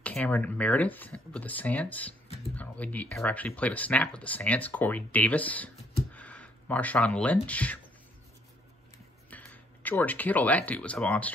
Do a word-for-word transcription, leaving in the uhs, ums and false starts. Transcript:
Cameron Meredith with the Saints. I don't think he ever actually played a snap with the Saints. Corey Davis. Marshawn Lynch. George Kittle, that dude was a monster.